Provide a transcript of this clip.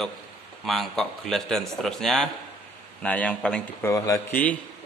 Mangkok, gelas dan seterusnya. Nah, yang paling di bawah lagi.